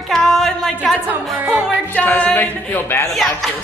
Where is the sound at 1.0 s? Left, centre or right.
Right.